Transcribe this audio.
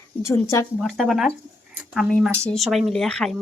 ঝুনচাক ভর্তা বানার, আমি মাসি সবাই মিলিয়ে খাই।